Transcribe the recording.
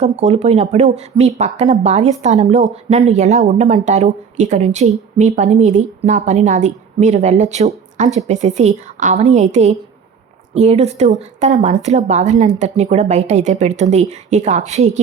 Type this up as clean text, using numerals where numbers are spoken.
కోల్పోయినప్పుడు మీ పక్కన భార్య స్థానంలో నన్ను ఎలా ఉండమంటారు? ఇక నుంచి మీ పని మీది, నా పని నాది, మీరు వెళ్ళొచ్చు అని చెప్పేసేసి అవని అయితే ఏడుస్తూ తన మనసులో బాధలంతటినీ కూడా బయట అయితే పెడుతుంది. ఇక అక్షయ్కి.